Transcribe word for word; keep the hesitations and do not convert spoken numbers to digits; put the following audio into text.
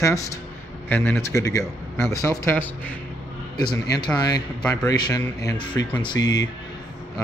Test, and then it's good to go. Now the self-test is an anti-vibration and frequency.